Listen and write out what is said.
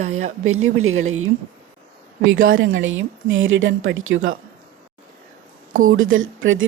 വെല്ലുവിളികളെയും വികാരങ്ങളെയും നേരിടാൻ പഠിക്കുക. കൂടുതൽ.